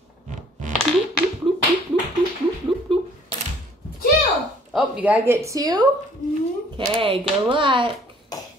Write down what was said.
Bloop, bloop, bloop, bloop, bloop, bloop, bloop, bloop, bloop. Two. Oh, you got to get two? Mm-hmm. Okay, good luck.